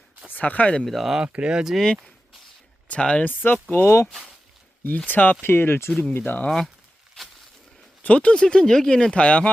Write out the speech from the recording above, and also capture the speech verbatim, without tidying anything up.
삭아야 됩니다. 그래야지 잘 썩고 이 차 피해를 줄입니다. 좋든 싫든 여기에는 다양한.